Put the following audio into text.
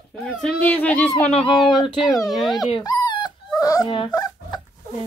And some days I just want to holler too. Yeah, I do. Yeah.